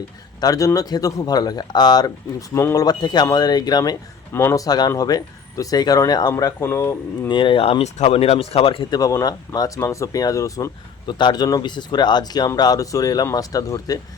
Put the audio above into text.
তার জন্য খেতেও খুব ভালো লাগে। আর মঙ্গলবার থেকে আমাদের এই গ্রামে মনসা গান হবে, তো সেই কারণে আমরা কোনো আমিষ খাবার, নিরামিষ খাবার খেতে পাবো না, মাছ মাংস পেঁয়াজ রসুন। তো তার জন্য বিশেষ করে আজকে আমরা আরও চলে এলাম মাছটা ধরতে।